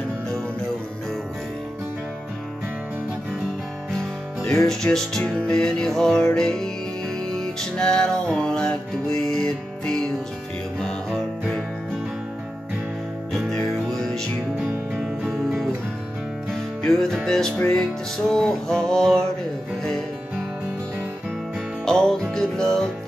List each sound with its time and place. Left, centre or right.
4.6 s music: centre
7.7 s music: centre
13.8 s music: centre
14.6 s music: centre
16.8 s music: centre
21.8 s music: centre